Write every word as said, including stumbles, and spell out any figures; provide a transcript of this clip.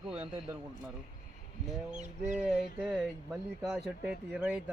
ఎంత అయింది అనుకుంటున్నారు? మేము ఇదే అయితే మళ్ళీ కా చెట్టు అయితే ఇరవై ఐదు.